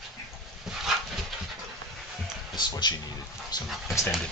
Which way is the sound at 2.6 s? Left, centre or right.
Left.